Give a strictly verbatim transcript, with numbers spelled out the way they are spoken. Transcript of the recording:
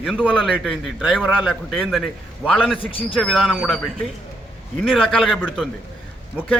ఎందువల్ల లేట్ అయింది, డ్రైవరా లేకుంటే ఏందని వాళ్ళని శిక్షించే విధానం కూడా పెట్టి ఇన్ని రకాలుగా పెడుతుంది. ముఖ్యంగా.